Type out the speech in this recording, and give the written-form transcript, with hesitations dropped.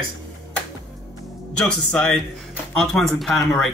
Jokes aside, Antoine's in Panama right